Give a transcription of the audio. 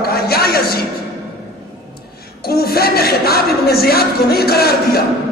कहा या यजीद, कूफे में खिताब इब्न ज़ियाद को नहीं करार दिया।